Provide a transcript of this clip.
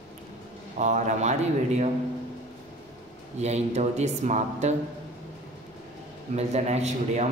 और हमारी वीडियो यहीं तो होती समाप्त। मिलते हैं नेक्स्ट वीडियो।